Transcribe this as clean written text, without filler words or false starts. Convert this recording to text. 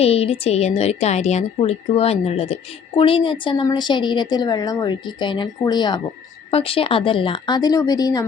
Daily ചെയ്യുന്ന ഒരു കാര്യമാണ് കുളിക്കുക എന്നുള്ളത്. കുളിയെന്ന് വെച്ചാൽ നമ്മുടെ ശരീരത്തിൽ വെള്ളം ഒഴുക്കി കഴിഞ്ഞാൽ കുളിയാവും. പക്ഷേ അതല്ല, അതിലുപരി.